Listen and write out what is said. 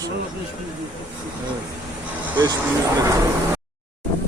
Evet. 5100 lira.